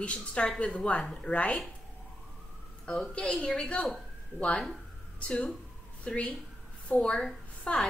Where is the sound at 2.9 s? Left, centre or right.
Centre.